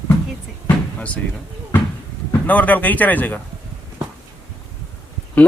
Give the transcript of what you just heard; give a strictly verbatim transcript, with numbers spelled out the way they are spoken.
हेच आहे. असं आहे का? नवरदेवाला काही विचारायचं का?